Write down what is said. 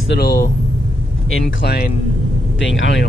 Little incline thing, I don't even know.